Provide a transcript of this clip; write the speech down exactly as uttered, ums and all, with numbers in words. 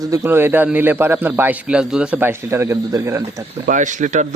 যদি কোনো এটা নিলে পারে আপনার বাইশ প্লাস দুধ আছে, বাইশ লিটারের দুধের গ্যারান্টি থাকবে। বাইশ লিটার।